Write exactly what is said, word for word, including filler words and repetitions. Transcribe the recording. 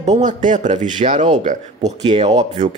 Bom até para vigiar Olga, porque é óbvio.